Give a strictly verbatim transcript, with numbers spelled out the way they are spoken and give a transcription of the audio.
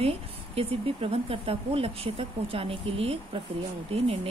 किसी भी प्रबंधकर्ता को लक्ष्य तक पहुंचाने के लिए प्रक्रिया होती है निर्णय।